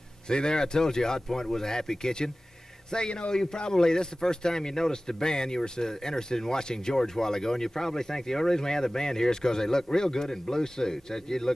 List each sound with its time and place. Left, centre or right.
0.3 s a man's voice: left